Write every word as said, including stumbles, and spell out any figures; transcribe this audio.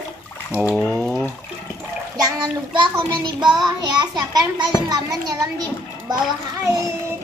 Oh. Jangan lupa komen di bawah ya, siapa yang paling lama nyelam di bawah air.